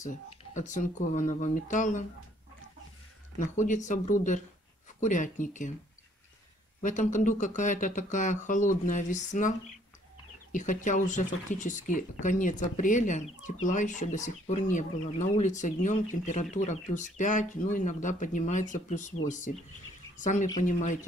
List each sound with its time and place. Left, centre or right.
0.6 s speech: left
3.3 s speech: left
6.8 s speech: left
10.5 s speech: left